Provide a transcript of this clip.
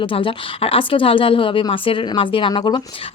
ঝাল ঝাল। আর আজকেও ঝাল ঝাল হবে, মাছ দিয়ে রান্না করবো।